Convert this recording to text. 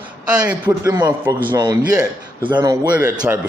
I ain't put them motherfuckers on yet, because I don't wear that type of.